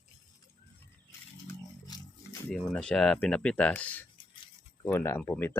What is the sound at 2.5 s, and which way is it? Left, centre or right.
Speech, centre.